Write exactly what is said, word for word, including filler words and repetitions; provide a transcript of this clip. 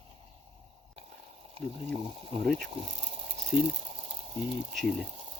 Додаю гречку, сіль і чилі.